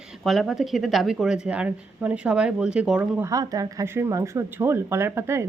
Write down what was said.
কলা পাতা খেতে দাবি করেছে। আর মানে সবাই বলছে গরম ভাত আর খাসির মাংস ঝোল কলার পাতায়।